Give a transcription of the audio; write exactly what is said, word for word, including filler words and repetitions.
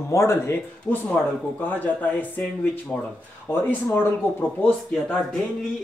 Model है उस model को कहा जाता है सैंडविच मॉडल। और इस मॉडल को प्रपोज किया था डेनली।